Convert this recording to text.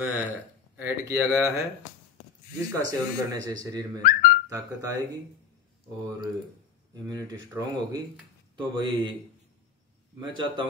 Add किया गया है, जिसका सेवन करने से शरीर में ताकत आएगी और इम्यूनिटी स्ट्रांग होगी। तो भाई मैं चाहता हूँ।